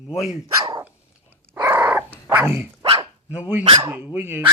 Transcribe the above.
Ой. Ой. Ну вынеси, вынеси.